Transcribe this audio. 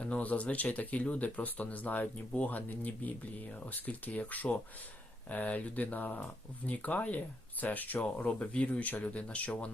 Ну, зазвичай такі люди просто не знають ні Бога, ні Біблії, оскільки якщо людина вникає в це, що робить віруюча людина, що вона